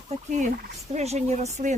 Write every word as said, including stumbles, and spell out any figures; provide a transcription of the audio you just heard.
Такі стрижені рослини.